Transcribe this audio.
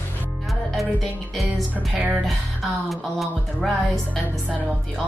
Now that everything is prepared, along with the rice and the setup of the